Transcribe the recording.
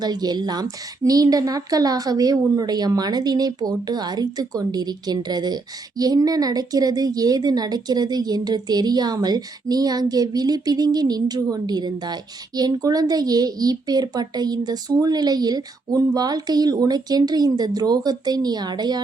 எல்லாம் நீண்ட நாட்களாகவே உன்னுடைய மனதினை போட்டு அரித்து கொண்டிருக்கின்றது. என்ன நடக்கிறது, ஏது நடக்கிறது என்று தெரியாமல் நீ அங்கே விழி பிதுங்கி நின்று கொண்டிருந்தாய். என் குழந்தையே, இப்பேற்பட்ட இந்த சூழ்நிலையில் உன் வாழ்க்கையில் உனக்கென்று இந்த துரோகத்தை நீ அடையாளம்.